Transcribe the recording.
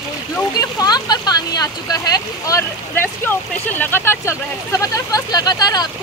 लोगों के फार्म पर पानी आ चुका है और रेस्क्यू ऑपरेशन लगातार चल रहा है। समाचार फर्स्ट लगातार आपको।